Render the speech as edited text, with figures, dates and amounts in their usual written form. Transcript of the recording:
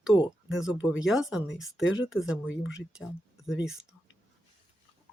Не зобов'язаний стежити за моїм життям, звісно.